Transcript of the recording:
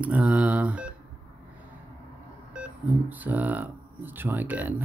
Let's try again.